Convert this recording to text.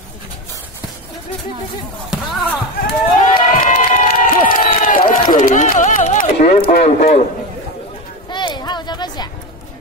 Side sharing. Ball, ball. Hey, how?